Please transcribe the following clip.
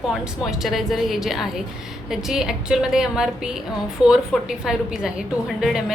Pond's moisturiser हे जे आहे, ह्याची ॲक्च्युअलमध्ये MRP ₹445 आहे, 200 ml.